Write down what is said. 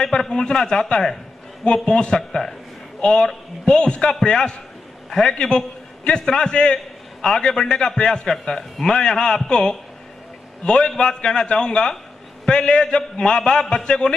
पर पहुंचना चाहता है वो पहुंच सकता है, और वो उसका प्रयास है कि वो किस तरह से आगे बढ़ने का प्रयास करता है। मैं यहाँ आपको दो एक बात कहना चाहूंगा। पहले जब माँ बाप बच्चे को नहीं